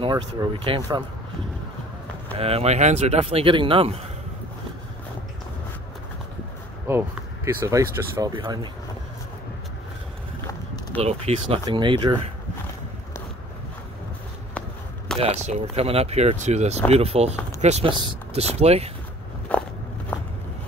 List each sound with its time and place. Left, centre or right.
0.0 s speech: right
2.3 s speech: right
6.9 s speech: centre
11.0 s speech: right
15.1 s speech: right
19.5 s walk: centre